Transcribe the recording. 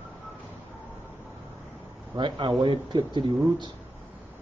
Right, I want you to click to the root.